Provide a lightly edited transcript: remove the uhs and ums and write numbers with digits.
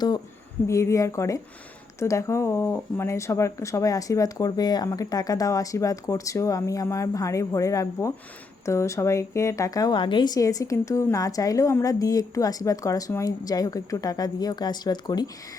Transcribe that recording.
Behaviour করে। তো দেখো ও মানে সবাই আশীর্বাদ করবে, আমাকে টাকা দাও, আশীর্বাদ করছো, আমি আমার ভাঁড়ে ভরে রাখবো। তো সবাইকে টাকাও আগেই চেয়েছি, কিন্তু না চাইলেও আমরা দিই একটু আশীর্বাদ করার সময়, যাই হোক একটু টাকা দিয়ে ওকে আশীর্বাদ করি।